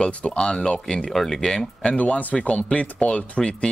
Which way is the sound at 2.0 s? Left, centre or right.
Left.